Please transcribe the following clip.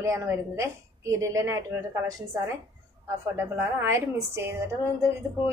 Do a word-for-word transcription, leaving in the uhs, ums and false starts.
വരുന്നത്. കിടിലനായിട്ടുള്ളൊരു കളക്ഷൻസ് ആണ്, അഫോർഡബിൾ ആണ്, ആരും മിസ് ചെയ്യരുത് കേട്ടോ. ഇത് ഇതിപ്പോൾ.